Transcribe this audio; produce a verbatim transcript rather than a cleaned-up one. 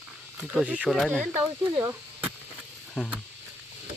Tôi chỉ cho lại này.